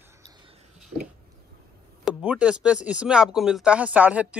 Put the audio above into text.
Boot space इसमें आपको मिलता है 3.5।